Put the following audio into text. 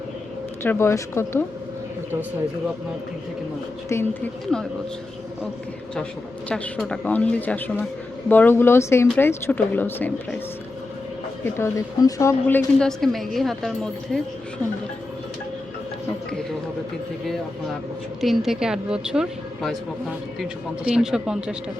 এটার বয়স কত? এটার সাইজ হবে আপনার 3 থেকে 9 বছর। 3 থেকে 9 বছর। ওকে। 400 টাকা। 400 টাকা, only 400। বড়গুলোও same price, ছোটোগুলোও same price. এটাও দেখুন, সবগুলোই কিন্তু আজকে ম্যাগি হাতার মধ্যে, সুন্দর। ওকে। এটা হবে 3 থেকে আপনার 8 বছর। 3 থেকে 8 বছর। প্রাইস আপনার 350 টাকা। 350 টাকা।